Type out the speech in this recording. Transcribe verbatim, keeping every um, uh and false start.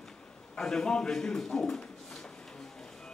à des membres d'une cour.